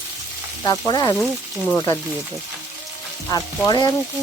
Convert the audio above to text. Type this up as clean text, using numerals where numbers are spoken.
তারপরে আমি কুমড়োটা দিয়ে দেবো। আর পরে আমি